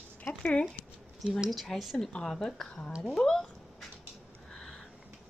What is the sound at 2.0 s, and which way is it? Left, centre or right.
Speech, centre.